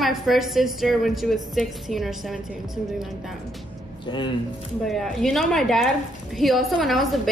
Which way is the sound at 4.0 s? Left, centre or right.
Left.